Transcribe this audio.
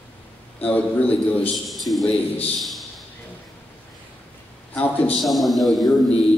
Now, it really goes two ways. How can someone know your need